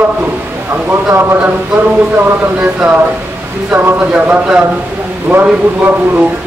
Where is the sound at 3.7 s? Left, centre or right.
Right.